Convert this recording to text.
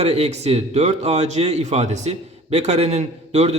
Eksi 4AC ifadesi B karenin 4'ü.